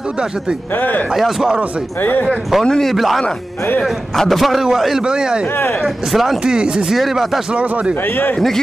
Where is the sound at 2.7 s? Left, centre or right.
Centre.